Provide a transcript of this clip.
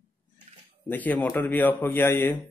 देखिए मोटर भी ऑफ हो गया ये।